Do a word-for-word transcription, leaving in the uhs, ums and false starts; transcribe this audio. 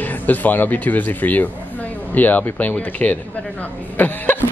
It's fine, I'll be too busy for you. No, you won't. Yeah, I'll be playing with the kid. You better not be.